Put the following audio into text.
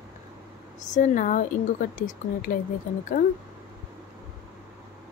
So నా ఇంకొకటి తీసుకున్నట్లయితే కనుక.